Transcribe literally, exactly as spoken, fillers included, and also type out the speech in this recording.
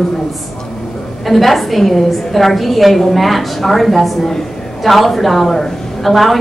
Improvements. And the best thing is that our D D A will match our investment dollar for dollar, allowing